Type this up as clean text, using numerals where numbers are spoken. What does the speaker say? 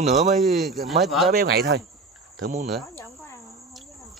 Nữa mới tới béo ngậy thôi. Thử muỗng nữa.